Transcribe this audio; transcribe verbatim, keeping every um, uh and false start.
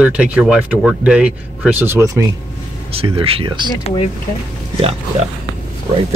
Take Your Wife to Work Day. Chris is with me. See, there she is. You get to wave again. Yeah, yeah. Right there.